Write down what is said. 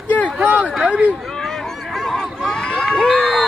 Yeah, call it, baby.